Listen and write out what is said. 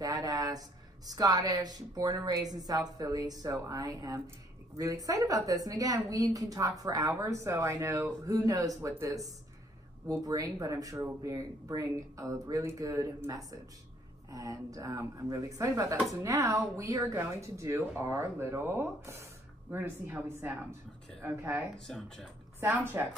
Badass, Scottish, born and raised in South Philly. So I am really excited about this. And again, we can talk for hours, so I know who knows what this will bring, but I'm sure it will bring a really good message. And I'm really excited about that. So now we are going to do our little, we're going to see how we sound. Okay. Okay? Sound check. Sound check.